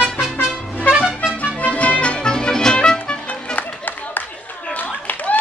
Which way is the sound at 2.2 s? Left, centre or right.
Left.